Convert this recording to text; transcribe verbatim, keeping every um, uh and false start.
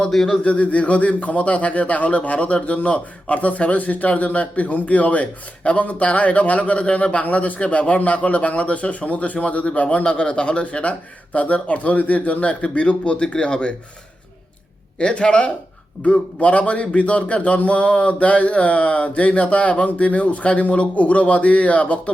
ইউনূস যদি দীর্ঘদিন ক্ষমতা থাকে, তাহলে ভারতের জন্য, অর্থাৎ সেভেন সিস্টার জন্য একটি হুমকি হবে। এবং তারা এটা ভালো করে জানে, বাংলাদেশকে ব্যবহার না করলে, বাংলাদেশের সমুদ্র সীমা যদি ব্যবহার না করে, তাহলে সেটা তাদের অর্থনীতির জন্য একটি বিরূপ প্রতিক্রিয়া হবে। এছাড়া বরাবরই বিতর্কের জন্ম দেয় যেই নেতা এবং তিনি উস্কানিমূলক উগ্রবাদী বক্তব্য।